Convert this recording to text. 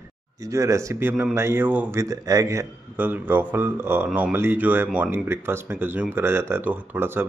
ये जो रेसिपी हमने बनाई है वो विद एग है, because waffle normally जो है मॉर्निंग ब्रेकफास्ट में कंज्यूम करा जाता है, तो थोड़ा सा।